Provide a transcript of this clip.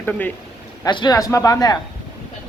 ఉంటుంది. నచ్చిన అస్మా బాగుందా?